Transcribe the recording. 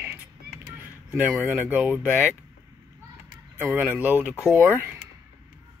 And then we're going to go back and we're going to load the core.